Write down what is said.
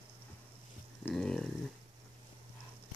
And.